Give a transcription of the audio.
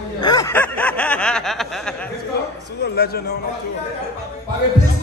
She's a legend on that too. Please.